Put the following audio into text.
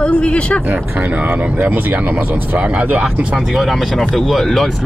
Irgendwie geschafft? Ja, keine Ahnung. Da muss ich Jan nochmal sonst fragen. Also 28 Euro haben wir schon auf der Uhr. Läuft.